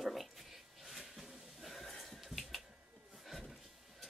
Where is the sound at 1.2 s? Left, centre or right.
Centre.